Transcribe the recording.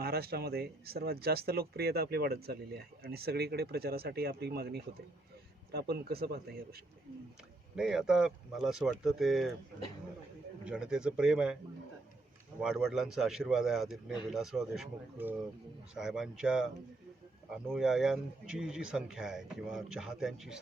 महाराष्ट्रामध्ये सर्वात जास्त लोकप्रियता आपली वाढत चाललेली आहे आणि सगळीकडे प्रचारासाठी आपली मागणी होते, तर आपण कसं पाहता या गोष्टी? नाही, आता मला असं वाटतं ते जनतेचं प्रेम आहे, वाडवडिलांचा आशीर्वाद आहे. आदरणीय विलासराव देशमुख साहेबांच्या अनुयायांची जी संख्या आहे किंवा चाहत्यांची.